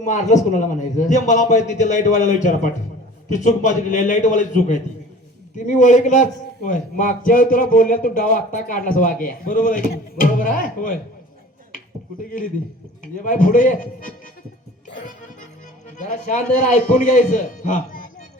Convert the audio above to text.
मारलंच कुणाला म्हणायचं? ते मला माहित नाही, ते लाईटवाल्याला विचारा पाटील. ती चूक माझी नाही, लाईटवाल्याची चूक आहे ती. ती मी ओळखलाच. होय. मागच्या वेळी तुला बोलल्या, तू डाव आत्ता काढलास वाघ्या. बरोबर आहे की? बरोबर आहे. होय. कुठे गेली ती? ये बाई, पुढे ये. जरा शांत जरा ऐकून घ्यायचं. हा.